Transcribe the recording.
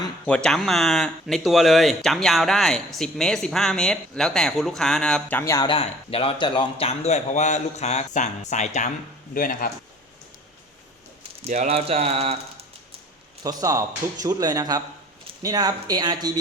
หัวจ้ำมาในตัวเลยจ้ำยาวได้ 10 เมตร 15 เมตร แล้วแต่คุณลูกค้านะครับจ้ำยาวได้ เดี๋ยวเราจะลองจ้ำด้วยเพราะว่าลูกค้าสั่งสายจ้ำด้วยนะครับ เดี๋ยวเราจะ ทดสอบทุกชุดเลยนะครับ นี่นะครับ ARGB.